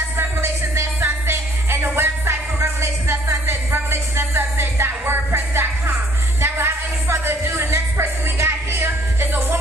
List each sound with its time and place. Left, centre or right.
0.2 s music: right